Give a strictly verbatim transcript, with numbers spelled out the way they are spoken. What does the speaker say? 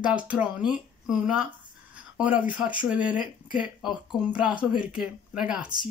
Dal Trony, una. Ora vi faccio vedere che ho comprato perché, ragazzi,